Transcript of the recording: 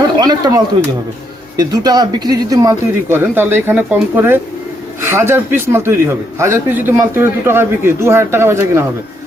অনেকটা মাল তৈরি হবে। এই 2 টাকা বিক্রি যদি মাল তৈরি করেন তাহলে এখানে কম করে 1000 পিস মাল তৈরি হবে। 1000 পিস যদি মাল তৈরি 2 টাকা বিক্রি, 2000 টাকা বেচা কিনা হবে।